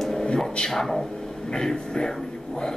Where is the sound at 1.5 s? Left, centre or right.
Centre.